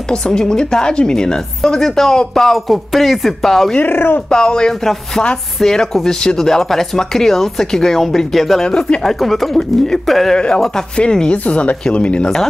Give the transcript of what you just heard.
Poção de imunidade, meninas. Vamos então ao palco principal. E RuPaul entra faceira com o vestido dela, parece uma criança que ganhou um brinquedo. Ela entra assim, ai, como eu tô bonita. Ela tá feliz usando aquilo, meninas. Ela